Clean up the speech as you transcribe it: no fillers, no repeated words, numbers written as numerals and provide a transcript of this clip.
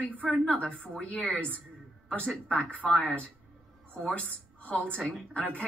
For another 4 years, but it backfired. Hoarse, halting, and